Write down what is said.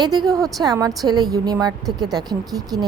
এদিকে হচ্ছে আমার ছেলে ইউনিমার্ট থেকে দেখেন কি কিনে